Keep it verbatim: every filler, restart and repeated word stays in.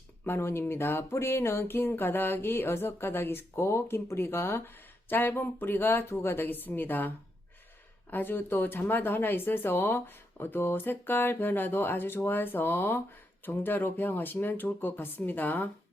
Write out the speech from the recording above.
만 원입니다. 뿌리는 긴 가닥이 여섯 가닥 있고 긴 뿌리가, 짧은 뿌리가 두 가닥 있습니다. 아주 또 자마도 하나 있어서 또 색깔 변화도 아주 좋아서 종자로 배양하시면 좋을 것 같습니다.